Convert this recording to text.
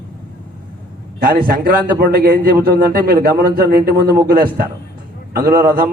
కానీ సంక్రాంతి పండుగ ఏం చెబుతుందంటే, మీరు గమనించండి, ఇంటి ముందు ముగ్గులేస్తారు, అందులో రథం.